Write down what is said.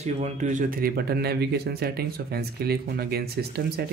You want to use your three button navigation settings, so friends, click on again system settings.